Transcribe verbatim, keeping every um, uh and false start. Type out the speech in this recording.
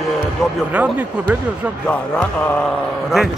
Je dobio Radnik pobedio Žoker. Da, ra, a, Radnik.